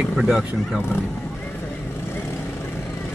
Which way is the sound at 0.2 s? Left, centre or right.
Centre.